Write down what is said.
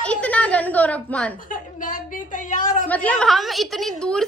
इतना घनघोर अपमान। मैं भी तैयार हो मतलब हम इतनी दूर।